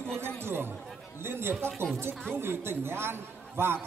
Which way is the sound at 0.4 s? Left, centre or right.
Right.